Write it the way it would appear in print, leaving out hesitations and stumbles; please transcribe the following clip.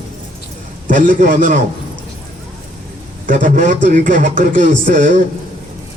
తల్లికి వందనం గత ప్రభుత్వం ఇంట్లో ఒక్కరికే ఇస్తే.